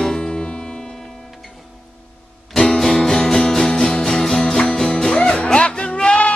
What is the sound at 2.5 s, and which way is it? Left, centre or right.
Music, centre.